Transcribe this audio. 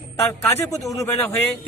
তার কাজের প্রতি অনুপ্রেরণা হয়ে।